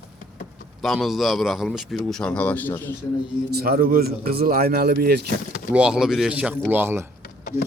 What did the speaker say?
Damızlığa bırakılmış bir kuş arkadaşlar. Geçen sene yeğenler Sarı göz kızıl aynalı bir erkek. Kulaklı bir erkek, kulaklı.